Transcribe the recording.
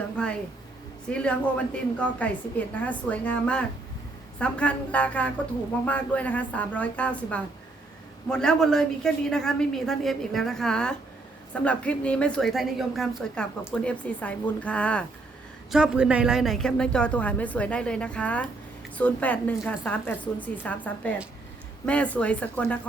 องไผ่ สีเหลืองโอวัลตินกอไก่ 11 นะคะ สวยงามมาก สำคัญราคาก็ถูกมากๆด้วยนะคะ 390 บาท หมดแล้วหมดเลยมีแค่นี้นะคะ ไม่มีท่าน F อีกแล้วนะคะ สำหรับคลิปนี้แม่สวยไทยนิยมคำสวยกลับขอบคุณ FC สายบุญค่ะ ชอบผืนไหนลายไหนแคปหน้าจอโทรหาแม่สวยได้เลยนะคะ 081 ค่ะ 380 4338 แม่สวยสกลนคร